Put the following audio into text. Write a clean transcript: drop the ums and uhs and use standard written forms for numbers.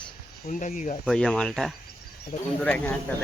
কোনটা কি গাছ? ওই যে মালটা। বন্ধুরা, এখানে একটা।